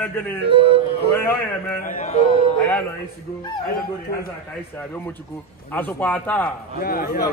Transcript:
Gịnị o nwere ihe ọ ya eme? Anyị anọ isigo anyị dogoro haza ka anyị si abịa. Ụmụchukwu azụkwa taa.